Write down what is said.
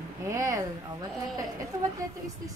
L. Oh, what letter? Ito, what letter is this?